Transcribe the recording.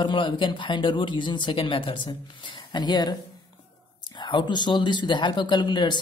Formula we can find the root using secant methods. And here how to solve this with the help of calculators.